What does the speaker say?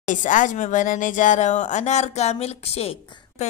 आज मैं बनाने जा रहा हूँ अनार का मिल्क शेक।